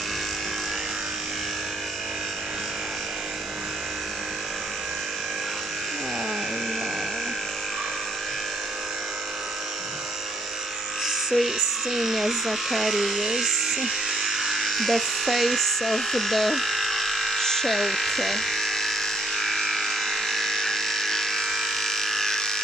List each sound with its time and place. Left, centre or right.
11.1 s electric shaver: centre